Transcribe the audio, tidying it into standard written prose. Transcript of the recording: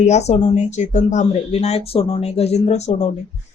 Sonawane, Chetan Bhamre, Vinayak Sonawane, Gajendra Sonawane.